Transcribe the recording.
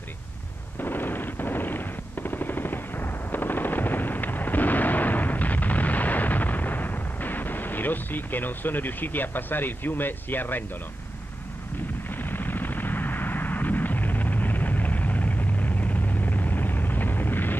I rossi che non sono riusciti a passare il fiume si arrendono.